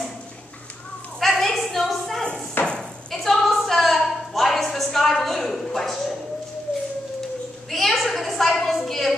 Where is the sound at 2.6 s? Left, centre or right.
Left.